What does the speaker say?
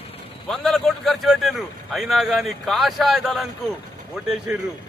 వందల కోట్లు ఖర్చు పెట్టిండ్రు. అయినా గాని కాషాయ దళంకు ఓటేసిర్రు.